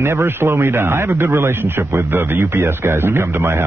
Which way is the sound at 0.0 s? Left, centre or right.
Right.